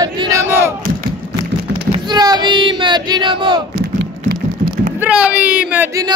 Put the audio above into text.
Dynamo! Zdravíme Dynamo! Zdravíme Dynamo!